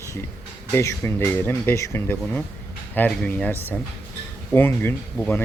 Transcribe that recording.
5 günde yerim. 5 günde bunu her gün yersem 10 gün bu bana.